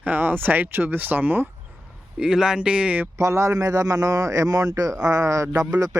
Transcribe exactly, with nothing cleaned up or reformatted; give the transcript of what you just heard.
Site చూపిస్తాము. ఇలాంటి పొలాల మీద మనం అమౌంట్ డబ్బులు.